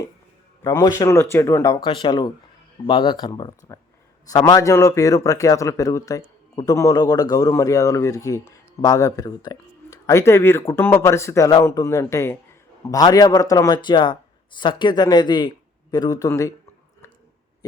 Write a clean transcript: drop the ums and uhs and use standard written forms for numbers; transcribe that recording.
ప్రమోషన్లు వచ్చేటువంటి అవకాశాలు బాగా కనబడుతున్నాయి. సమాజంలో పేరు ప్రఖ్యాతులు పెరుగుతాయి. కుటుంబంలో కూడా గౌరవ మర్యాదలు వీరికి బాగా పెరుగుతాయి. అయితే వీరి కుటుంబ పరిస్థితి ఎలా ఉంటుంది అంటే భార్యాభర్తల మధ్య సఖ్యత అనేది పెరుగుతుంది.